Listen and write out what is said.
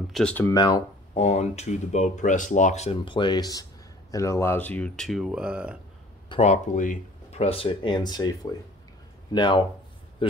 Just to mount onto the BoPress, locks in place and allows you to properly press it and safely. Now, there's